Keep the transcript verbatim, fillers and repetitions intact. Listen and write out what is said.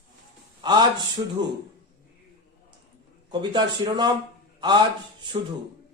আজ শুধু। কবিতার শিরোনাম আজ শুধু।